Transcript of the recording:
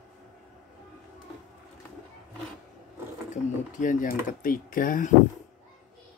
Kemudian yang ketiga.